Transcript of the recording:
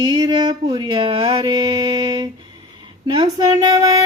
પૂર્યા રે. 999.